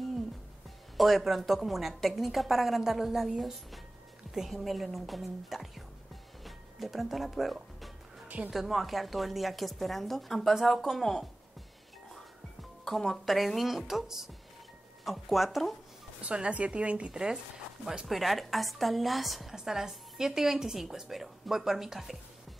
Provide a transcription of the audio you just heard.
O de pronto como una técnica para agrandar los labios, déjenmelo en un comentario. De pronto la pruebo. Entonces me voy a quedar todo el día aquí esperando. Han pasado como 3 minutos o 4. Son las 7:23. Voy a esperar hasta las 7:25 espero. Voy por mi café.